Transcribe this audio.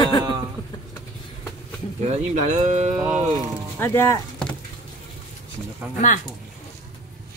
Ib nplais lawm. Tias mas.